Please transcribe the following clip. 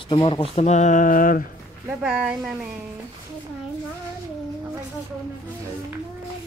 Customer, customer. Bye-bye, Mami. Bye-bye, Mommy.